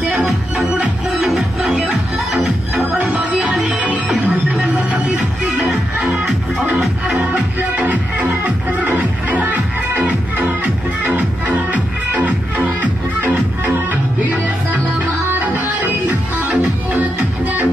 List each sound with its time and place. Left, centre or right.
0.2 s music: centre
1.2 s music: centre
3.0 s music: centre
3.5 s music: centre
3.8 s music: centre
16.1 s music: right